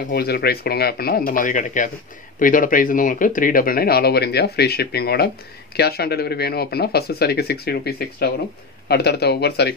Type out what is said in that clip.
Wholesale price கொடுங்க அப்படின்னா அந்த மாதிரி கிடைக்காது. இப்போ இதோட ப்ரைஸ் வந்து உங்களுக்கு 399 all over India free ஷிப்பிங்கோட. Cash on delivery வேணும் அப்படின்னா ஃபஸ்ட்டு சாரிக்கு 60 ருபீஸ் எக்ஸ்ட்ரா வரும். அடுத்தடுத்த ஒவ்வொரு சாரிக்கு.